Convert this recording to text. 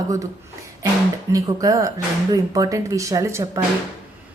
బాగోదు. అండ్ నీకు ఒక రెండు ఇంపార్టెంట్ విషయాలు చెప్పాలి.